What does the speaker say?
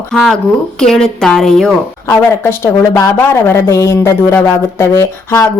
ಹಾಗೂ ಕೇಳುತ್ತಾರೆಯೋ ಅವರ ಕಷ್ಟಗಳು ಬಾಬಾರವರ ದಯೆಯಿಂದ ದೂರವಾಗುತ್ತವೆ ಹಾಗೂ.